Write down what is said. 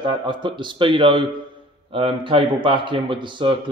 I've put the speedo cable back in with the